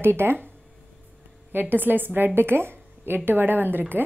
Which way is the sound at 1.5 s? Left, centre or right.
Right.